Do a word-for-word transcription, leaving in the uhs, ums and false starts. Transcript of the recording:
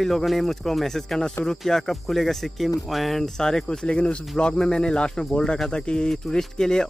लोगों ने मुझको मैसेज करना शुरू किया कब खुलेगा सिक्किम एंड सारे कुछ, लेकिन उस ब्लॉग में मैंने लास्ट में बोल रखा था कि टूरिस्ट के लिए।